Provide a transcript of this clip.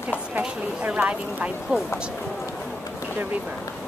Especially arriving by boat to the river.